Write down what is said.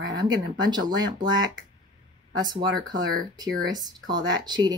All right, I'm getting a bunch of lamp black. Us watercolor purists call that cheating.